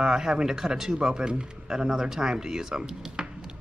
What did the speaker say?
having to cut a tube open at another time to use them.